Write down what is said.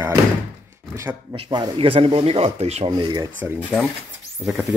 És hát most már igazániból még alatta is van még egy szerintem. Ezeket ugye.